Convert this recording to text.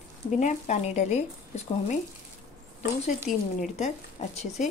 बिना पानी डाले इसको हमें 2 से 3 मिनट तक अच्छे से।